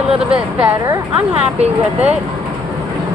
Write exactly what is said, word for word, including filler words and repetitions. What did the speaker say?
A little bit better. I'm happy with it.